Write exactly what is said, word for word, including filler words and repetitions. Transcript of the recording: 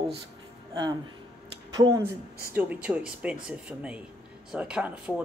Um, prawns would still be too expensive for me, so I can't afford.